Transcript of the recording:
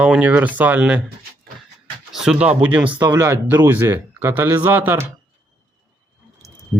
Універсальний. Сюда будем вставлять, друзі, каталізатор.